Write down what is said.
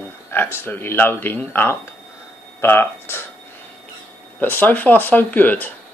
Absolutely loading up, but so far so good.